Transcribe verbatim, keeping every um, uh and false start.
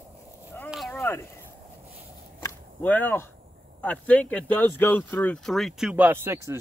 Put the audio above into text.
Alrighty. Well, I think it does go through three two by sixes.